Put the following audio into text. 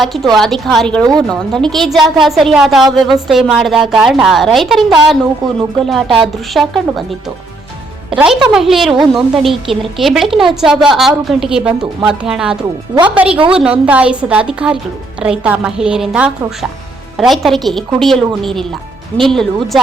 ಹಾಕಿದ್ದು ಅಧಿಕಾರಿಗಳು ನೋಂದಣಿಗೆ ಜಾಗ ಸರಿಯಾದ ವ್ಯವಸ್ಥೆ ಮಾಡದ ಕಾರಣ ರೈತರಿಂದ ನೂಕು ನುಗ್ಗಲಾಟ ದೃಶ್ಯ ಕಂಡುಬಂದಿತ್ತು. ರೈತ ಮಹಿಳೆಯರು ನೋಂದಣಿ ಕೇಂದ್ರಕ್ಕೆ ಬೆಳಗಿನ ಜಾವ 6 ಗಂಟೆಗೆ ಬಂದು ಮಧ್ಯಾಹ್ನ ಆದರೂ ಒಬ್ಬರಿಗೂ ನೋಂದಾಯಿಸದ ಅಧಿಕಾರಿಗಳು. ರೈತ ಮಹಿಳೆಯರಿಂದ ಆಕ್ರೋಶ. ರೈತರಿಗೆ ಕುಡಿಯಲು ನೀರಿಲ್ಲ, ನಿಲ್ಲಲು ಜಾಗ.